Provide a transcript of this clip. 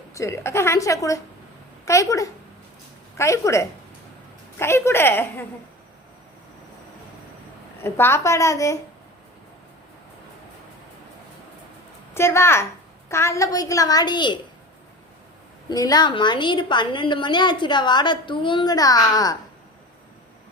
சரி அக்கா, hand shake கொடு. கை கொடு, கை கொடு, கை கொடு. பாப்பாடா அது. சரி வா, காலைல போய்க்கலாம் வாடி. நிலா, மணி 12 மணி ஆச்சுடா, வாடா தூங்குடா.